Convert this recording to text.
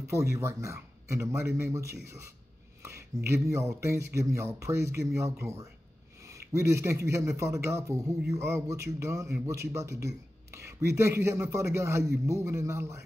Before you right now, in the mighty name of Jesus. Giving you all thanks, giving you all praise, giving you all glory. We just thank you, Heavenly Father God, for who you are, what you've done, and what you're about to do. We thank you, Heavenly Father God, how you're moving in our life.